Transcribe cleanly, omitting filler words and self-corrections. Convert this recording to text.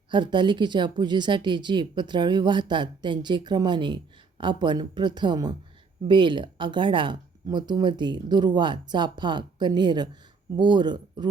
हरतालिकेच्या पूजेसाठी जी पत्रावळी वाहतात त्यांचे क्रमाने आपण प्रथम बेल, आघाडा, मधुमती, दुर्वा, चाफा, कण्हेर, बोर.